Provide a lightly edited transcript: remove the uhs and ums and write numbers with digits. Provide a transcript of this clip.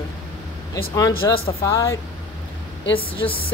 It's unjustified. It's just